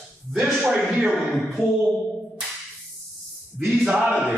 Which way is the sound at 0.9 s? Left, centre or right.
Centre.